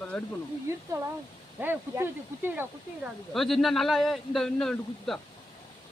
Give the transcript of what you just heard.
Ready பண்ணுவோம். இருக்கலாம். ஏய், குச்சி வச்சு குச்சி விடா, குச்சி விடா. அதுக்கு. கொஞ்சம் இன்னும் நல்லா, இந்த இன்னும் ரெண்டு குச்சி தான்.